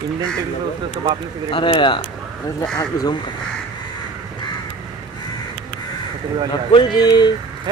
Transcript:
Indian team में उसने उसके बाप ने सिगरेट। अरे यार, जूम कर। रकुल जी।